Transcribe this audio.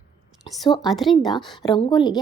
So ಅದರಿಂದ ರಂಗೋಲಿಗೆ.